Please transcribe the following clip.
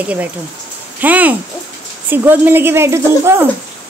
लेके बैठो हैं, सिर्फ गोद में लेके बैठो तुमको।